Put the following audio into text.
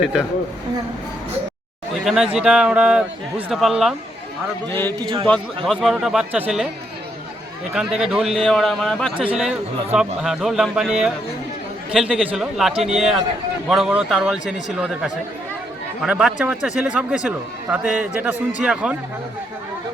এটা এখানে যেটা আমরা বুঝতে পারলাম যে কিছু 10-12টা বাচ্চা ছেলে এখান থেকে ঢোল নিয়ে ওরা, মানে বাচ্চা ছেলে সব, হ্যাঁ, ঢোল ডাম্পা নিয়ে খেলতে গেছিলো, লাঠি নিয়ে, আর বড় বড় তারওয়াল চেনি ছিল ওদের কাছে, মানে বাচ্চা বাচ্চা ছেলে সব গেছিলো। তাতে যেটা শুনছি এখন।